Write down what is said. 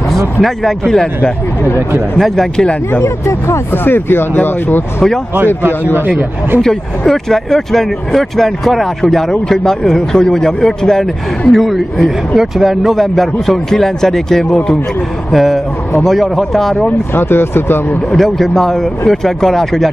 49-ben. 49-ben volt. A szép kirándulás volt. Hogyan? Szép kirándulás. Igen. Úgyhogy 50 karácsonyára, úgyhogy már, hogy mondjam, 50 november 29-én voltunk a magyar határon. Hát ezt De úgyhogy már 50 karácsonyát.